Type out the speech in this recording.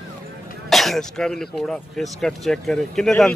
इसका भी नकोड़ा, face cut check करें। कितने दांत?